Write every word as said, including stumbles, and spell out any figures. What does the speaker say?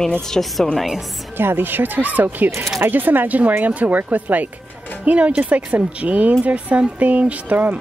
I mean, it's just so nice. Yeah, these shirts are so cute. I just imagine wearing them to work with like, you know, just like some jeans or something. Just throw them